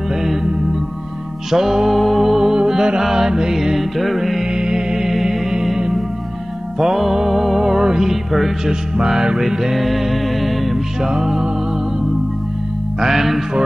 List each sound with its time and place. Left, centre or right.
0.1 s music: centre
1.5 s music: centre
3.7 s music: centre
4.5 s music: centre
6.8 s music: centre
8.6 s music: centre
11.0 s music: centre
13.0 s music: centre